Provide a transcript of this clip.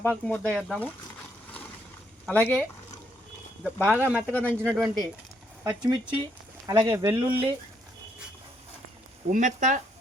ముద్ద వేద్దాము. అలాగే బాగా మెత్తగా దంచినటువంటి పచ్చిమిర్చి, అలాగే వెల్లుల్లి, ఉమ్మెత్త.